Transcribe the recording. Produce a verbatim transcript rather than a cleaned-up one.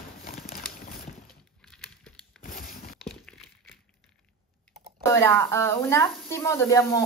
Ora, uh, un attimo, dobbiamo